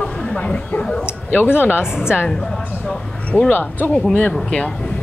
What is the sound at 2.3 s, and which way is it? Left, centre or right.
Speech, centre.